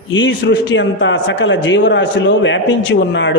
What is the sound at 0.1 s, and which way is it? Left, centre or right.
A man's voice, left.